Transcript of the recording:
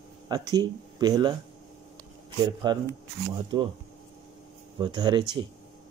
આથી પહેલાં ફેરફારનું મહત્ત્વ વધારે છે.